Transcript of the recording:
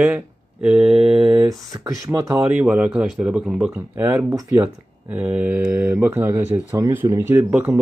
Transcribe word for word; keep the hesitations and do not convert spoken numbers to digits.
Ve e, sıkışma tarihi var arkadaşlar. Bakın bakın. Eğer bu fiyat e, bakın arkadaşlar, samimi söylüyorum. İkili bakın.